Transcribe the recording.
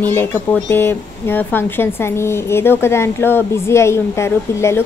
లేకపోతే ఫంక్షన్స్ అని ఏదో ఒక దాంట్లో బిజీ అయి ఉంటారు పిల్లలు.